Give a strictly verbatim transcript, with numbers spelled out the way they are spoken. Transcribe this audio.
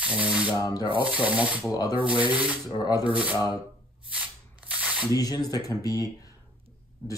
And um, there are also multiple other ways or other uh, lesions that can be